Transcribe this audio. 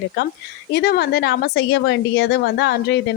இருக்கும். இதை வந்து நாம் செய்ய வேண்டியது வந்து அன்றைய தினம்.